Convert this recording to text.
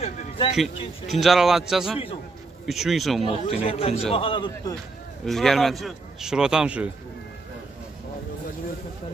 Kunjaralar necha so'm? 3000 so'm bo'libdi yine kunjara. O'zgarmadi. Shurot ham shu.